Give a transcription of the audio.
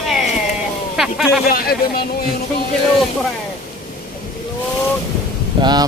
Gede wae be manuke ngono kilo. Nah,